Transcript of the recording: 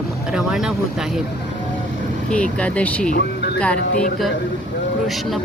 रवाना होत आहेत. ही एकादशी कार्तिक कृष्ण.